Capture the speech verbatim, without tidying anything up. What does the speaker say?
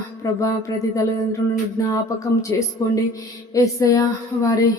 ప్రభా, ప్రతి తల్లిదండ్రులను జ్ఞాపకం చేసుకోండి ఏసయ్య. వారి.